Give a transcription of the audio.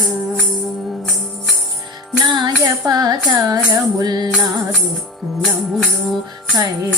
నాయపాచారముల్ నా దుర్గుణములు.